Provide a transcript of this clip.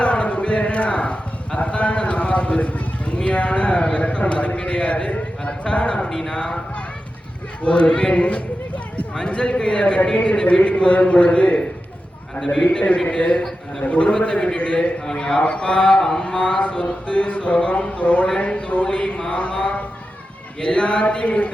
அவனுக்கு பேர் என்னன்னா அத்தான் அந்த அம்மா சொல்லுச்சு. உண்மையான விளக்கம் அது கிடையாது. அத்தான் அப்படின்னா ஒரு பெண் மஞ்சள் கயிறை கட்டிட்டு இந்த வீட்டுக்கு வரும் பொழுது அந்த வீட்டை விட்டுட்டு, அந்த குடும்பத்தை விட்டுட்டு, அவங்க அப்பா அம்மா சொத்து சுகம் தோழன் தோழி மாமா எல்லாத்தையும் விட்டு.